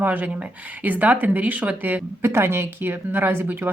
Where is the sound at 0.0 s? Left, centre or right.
Right.